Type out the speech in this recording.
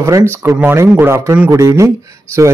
Friends, good morning, good afternoon, good evening. So